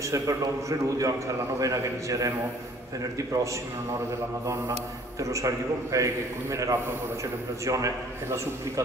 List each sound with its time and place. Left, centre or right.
0.1 s a man's voice: right
5.2 s a man's voice: right